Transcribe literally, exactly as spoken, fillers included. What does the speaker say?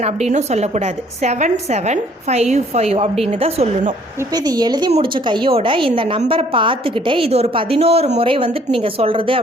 அப்படின்னு சொல்லக்கூடாது. Seven seven five five அப்படின்னு தான் சொல்லணும். இப்போ இது எழுதி முடித்த கையோட இந்த நம்பரை பார்த்துக்கிட்டே இது ஒரு பதினோரு முறை வந்துட்டு நீங்கள் சொல்கிறது.